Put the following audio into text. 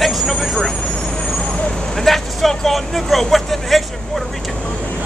Nation of Israel. And that's the so-called Negro, West Indian, Haitian, Puerto Rican.